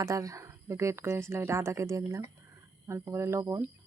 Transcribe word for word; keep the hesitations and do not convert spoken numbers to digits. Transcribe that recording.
আদার great করেছিলাম, এটা আদাকে দিয়ে দিলাম, অল্প করে লবণ।